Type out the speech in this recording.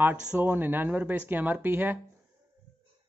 899 रुपये इसकी MRP है।